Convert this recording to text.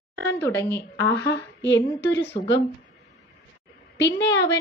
തുടങ്ങി. ആഹാ, എന്തൊരു സുഖം! പിന്നെ അവൻ.